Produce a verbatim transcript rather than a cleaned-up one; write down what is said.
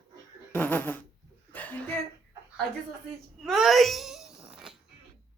Güldür. Acı sosu iç. Ay.